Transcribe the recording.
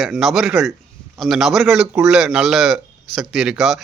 நபர்கள், அந்த நபர்களுக்குள்ள நல்ல சக்தி இருக்கா?